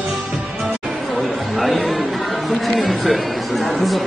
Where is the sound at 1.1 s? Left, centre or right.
Centre.